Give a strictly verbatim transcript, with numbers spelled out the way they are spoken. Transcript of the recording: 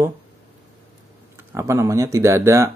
apa namanya, tidak ada.